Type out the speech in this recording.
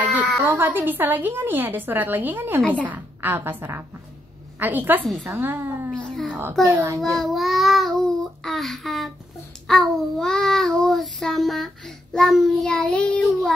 Lagi. Bang Fatih bisa lagi nggak nih? Ada surat lagi nggak nih yang bisa? Apa surat apa? Al-Ikhlas bisa nggak? Oke, lanjut. Allahu ahad. Allahu sama lam yalid.